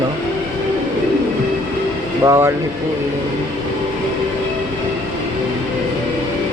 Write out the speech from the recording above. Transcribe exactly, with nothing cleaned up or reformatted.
No? Bawal hipuin.